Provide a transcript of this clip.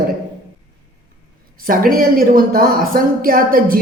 ಸಗಣಿಯಲ್ಲಿರುವಂತಹ ಅಸಂಖ್ಯಾತ.